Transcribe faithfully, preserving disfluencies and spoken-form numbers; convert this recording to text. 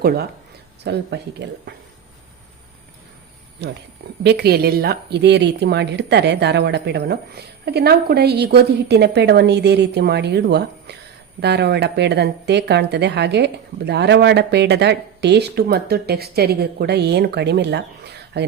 ಕೊಳ್ಳುವ ಸ್ವಲ್ಪ ಹೀಗೆಲ್ಲ ನೋಡಿ, ಬೇಕ್ರಿಯಲ್ಲೆಲ್ಲ ಇದೇ ರೀತಿ ಮಾಡಿಡ್ತಾರೆ ಧಾರವಾಡ ಪೇಡವನ್ನು. ಹಾಗೆ ನಾವು ಕೂಡ ಈ ಗೋಧಿ ಹಿಟ್ಟಿನ ಪೇಡವನ್ನು ಇದೇ ರೀತಿ ಮಾಡಿ ಇಡುವ. ಧಾರವಾಡ ಪೇಡದಂತೆ ಕಾಣ್ತದೆ. ಹಾಗೆ ಧಾರವಾಡ ಪೇಡದ ಟೇಸ್ಟು ಮತ್ತು ಟೆಕ್ಸ್ಚರಿಗೆ ಕೂಡ ಏನು ಕಡಿಮೆ ಇಲ್ಲ. ಹಾಗೆ.